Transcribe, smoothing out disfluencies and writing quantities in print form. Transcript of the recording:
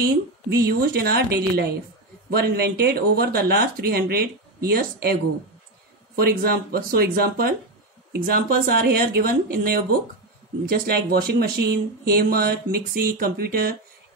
We used in our daily life were invented over the last 300 years ago. For example, examples are here given in your book, just like washing machine, hammer, mixie, computer.